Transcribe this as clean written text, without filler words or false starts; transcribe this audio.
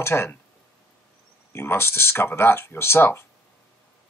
End? You must discover that for yourself.